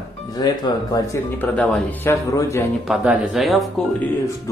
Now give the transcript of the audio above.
Из-за этого квартиры не продавались. Сейчас вроде они подали заявку и ждут.